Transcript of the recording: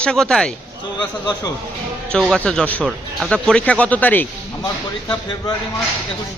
বাসা কোথায়? চৌগাছা, যশোর। চৌগাছা, যশোর। আপনার পরীক্ষা কত তারিখ? আমার পরীক্ষা ফেব্রুয়ারি মাস 21।